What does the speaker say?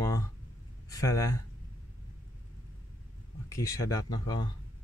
A fele a kis head-upnak a.